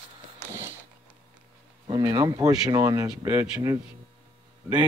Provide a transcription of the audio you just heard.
I mean, I'm pushing on this bitch and it's